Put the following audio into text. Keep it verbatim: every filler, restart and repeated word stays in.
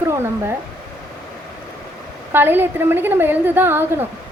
நம்ம காலையில் எத்தனை மணிக்கு நம்ம எழுந்து தான் ஆகணும்.